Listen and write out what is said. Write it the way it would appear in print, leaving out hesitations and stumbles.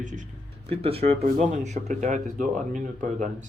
Підпис, що ви повідомлені, що притягаєтесь до адмінвідповідальності.